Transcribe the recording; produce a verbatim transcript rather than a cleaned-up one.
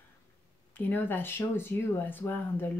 You know, that shows you as well the